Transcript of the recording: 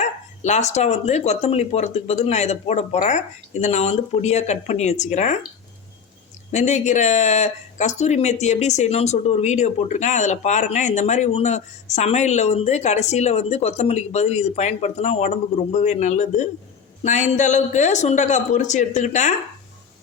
லாஸ்ட்டாக வந்து கொத்தமல்லி போடுறதுக்கு பதில் நான் இதை போட போகிறேன். இதை நான் வந்து பொடியாக கட் பண்ணி வச்சுக்கிறேன். வெந்தயக்கீரை கஸ்தூரி மேத்தி எப்படி செய்யணும்னு சொல்லிட்டு ஒரு வீடியோ போட்டிருக்கேன், அதில் பாருங்கள். இந்த மாதிரி சமையலில் வந்து கடைசியில் வந்து கொத்தமல்லிக்கு பதில் இது பயன்படுத்தினா உடம்புக்கு ரொம்பவே நல்லது. நான் இந்த அளவுக்கு சுண்டக்காய் பொரித்து எடுத்துக்கிட்டேன்.